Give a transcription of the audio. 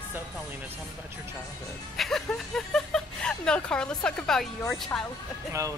So, Paulina, tell me about your childhood. No, Carl, let's talk about your childhood. Oh,